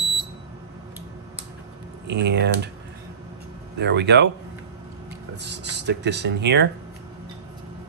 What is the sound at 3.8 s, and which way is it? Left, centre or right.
Speech, right.